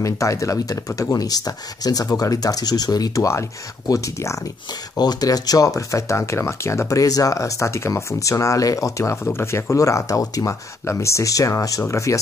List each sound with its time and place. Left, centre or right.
0.0 s speech: left
3.8 s speech: left
4.9 s speech: left